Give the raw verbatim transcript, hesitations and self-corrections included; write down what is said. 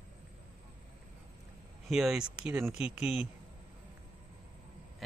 Here is Kitten Kiki.